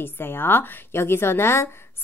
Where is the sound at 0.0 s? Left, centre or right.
Left.